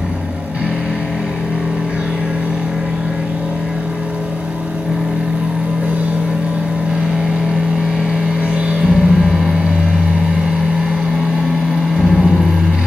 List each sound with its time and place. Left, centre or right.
8.8 s vehicle: centre
12.0 s vehicle: centre